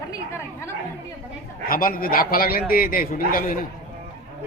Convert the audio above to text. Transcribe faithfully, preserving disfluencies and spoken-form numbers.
थांबा ना, ते दाखवा लागले ना ते ते शूटिंग चालू आहे ना.